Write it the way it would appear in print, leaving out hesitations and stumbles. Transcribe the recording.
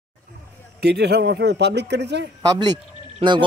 কেটে সব নষ্ট পাবলিক কেটেছে। পাবলিক না।